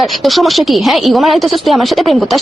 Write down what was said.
তোর সমস্যা কি? হ্যাঁ, ইগো মারাইতেছিস তুই আমার সাথে প্রেম করতে।